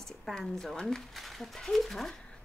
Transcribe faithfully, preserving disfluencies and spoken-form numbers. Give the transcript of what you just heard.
Bands on. The paper.